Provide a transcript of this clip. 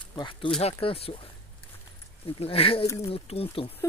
O Arthur já cansou. Tem que levar ele no tum-tum.